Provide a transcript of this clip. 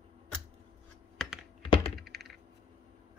(no speech)